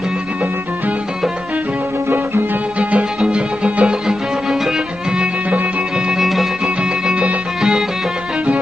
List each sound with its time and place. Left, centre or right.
2.8 s music: right
6.2 s music: centre
6.8 s music: right